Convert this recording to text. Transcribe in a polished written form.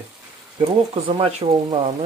Перловку замачивал на ночь.